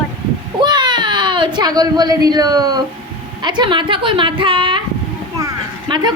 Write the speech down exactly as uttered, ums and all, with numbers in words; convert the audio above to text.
Wow, ছাগল বলে দিল। আচ্ছা, মাথা কই? মাথা, মাথা।